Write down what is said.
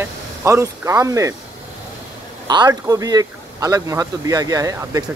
और उस काम में आर्ट को भी एक अलग महत्व दिया गया है। आप देख सकते।